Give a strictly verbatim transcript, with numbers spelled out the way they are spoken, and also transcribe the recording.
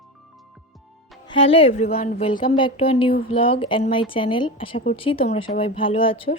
Hello everyone, welcome back to our new vlog and my channel. আশা করছি তোমরা সবাই ভালো আছো।